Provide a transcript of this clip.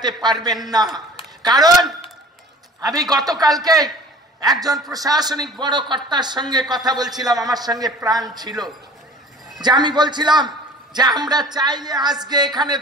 পারবেন না। কারণ আমি গতকালকে একজন প্রশাসনিক বড় কর্তার সঙ্গে কথা বলছিলাম, আমার সঙ্গে প্রাণ ছিল, যে আমি বলছিলাম যে আমরা চাইলে আজকে এখানে।